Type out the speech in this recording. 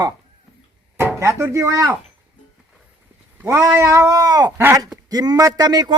ચાતુરજી, ઓય આવો, ઓય આવો. આ કિંમત તમે કહો.